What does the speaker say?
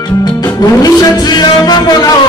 Oníṣẹ́ tí ẹ má bọ́lá.